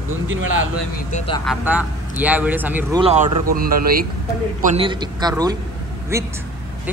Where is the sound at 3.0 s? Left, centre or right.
Centre.